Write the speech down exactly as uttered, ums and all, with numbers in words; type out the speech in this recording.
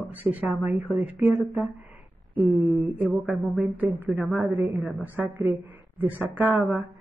Se llama Hijo Despierta y evoca el momento en que una madre en la masacre de Sacaba.